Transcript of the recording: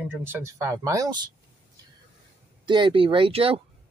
175 miles. DAB radio.